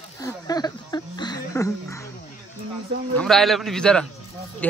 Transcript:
हाम्रो आइलाई पनि बिचरा।